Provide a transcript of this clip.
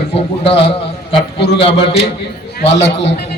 పోకుండా కట్టుకుర్రు కాబట్టి వాళ్ళకు.